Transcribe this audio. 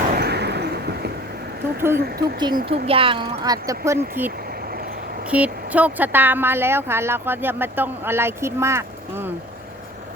ทุกสิ่งทุกอย่างอาจจะเพิ่นขีดโชคชะตามาแล้วค่ะ เราก็จะไม่ต้องอะไรคิดมาก